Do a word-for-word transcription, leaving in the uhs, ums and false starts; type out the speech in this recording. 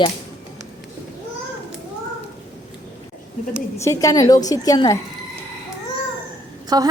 ชิดกันหน่อยลูกชิดกันหน่อย เขา